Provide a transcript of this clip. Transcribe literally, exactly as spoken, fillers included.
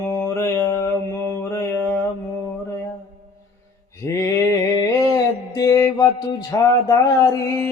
मोरया मोरया मोरया. हे देवा तुझ्या दारी.